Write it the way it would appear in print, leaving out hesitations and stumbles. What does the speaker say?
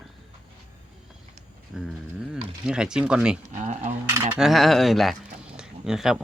นี่ไข่จิ้มก่อนนี่ เอาดับ เออแหละ นี่ครับ